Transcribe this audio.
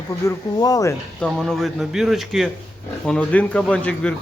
Побіркували, там воно видно бірочки, вон один кабанчик.